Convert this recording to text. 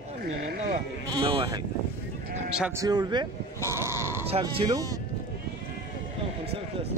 من النواحي. النواحي. شحال قلتي لهم البيع؟ شحال قلتي لهم؟ 35.